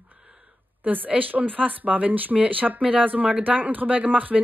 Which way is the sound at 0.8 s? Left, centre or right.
Right.